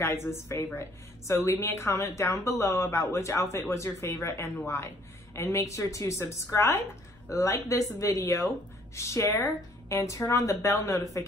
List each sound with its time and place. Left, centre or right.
0.0 s a woman's voice: left